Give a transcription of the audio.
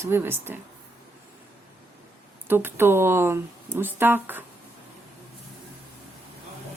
Вивести. Тобто, ось так.